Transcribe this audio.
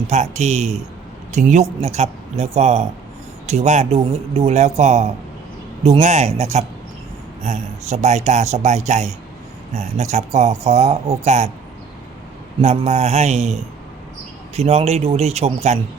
พระที่ถึงยุคนะครับ แล้วก็ ถือว่าดูแล้วก็ ดูง่ายนะครับ สบายตาสบายใจ นะครับ ก็ขอโอกาส นำมาให้ พี่น้องได้ดูได้ชมกัน